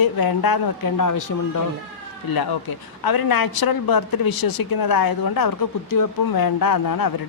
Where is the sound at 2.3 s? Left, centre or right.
Left.